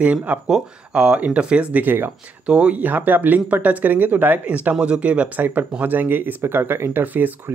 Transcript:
Same आपको interface दिखेगा। तो यहाँ पे आप लिंक पर टच करेंगे तो डायरेक्ट इंस्टामोजो के वेबसाइट पर पहुँच जाएंगे। इस प्रकार का इंटरफेस।